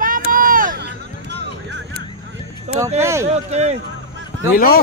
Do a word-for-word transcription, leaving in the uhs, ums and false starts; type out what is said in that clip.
Toque, toque. Dilo.